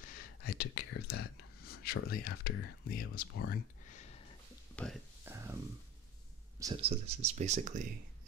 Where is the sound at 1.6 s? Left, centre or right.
Left.